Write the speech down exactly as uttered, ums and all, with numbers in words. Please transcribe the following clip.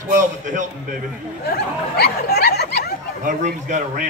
twelve at the Hilton, baby. My room's got a ramp.